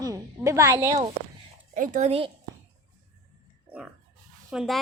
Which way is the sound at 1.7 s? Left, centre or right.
Right.